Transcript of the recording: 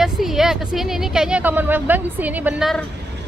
Sih ya, kesini nih kayaknya Commonwealth Bank di sini benar.